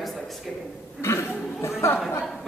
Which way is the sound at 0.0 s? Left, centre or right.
Centre.